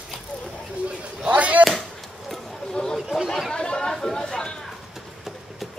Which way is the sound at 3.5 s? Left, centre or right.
Centre.